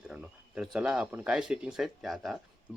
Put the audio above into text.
मित्रांनो. तर चला, आपण काय सेटिंग्स आहेत त्या आता.